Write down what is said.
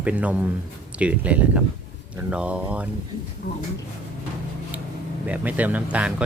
เป็นนมจืดเลยแหละครับ ร้อน หอม ๆแบบไม่เติมน้ำตาลก็